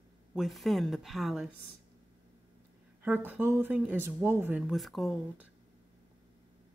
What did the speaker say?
within the palace. Her clothing is woven with gold.